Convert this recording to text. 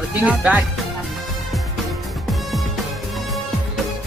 The king is back.